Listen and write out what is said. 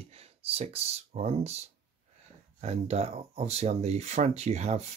Six ones. And obviously on the front you have